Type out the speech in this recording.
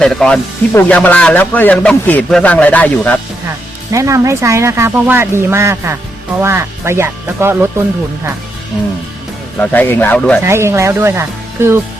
ษตรกรที่ปลูกยางพาราแล้วก็ยังต้องกรีดเพื่อสร้างรายได้อยู่ครับ ค่ะ แนะนำให้ใช้นะคะ เพราะว่าดีมากค่ะ เพราะว่าประหยัดแล้วก็ลดต้นทุนค่ะ เราใช้เองแล้วด้วย ใช้เองแล้วด้วยค่ะ คือ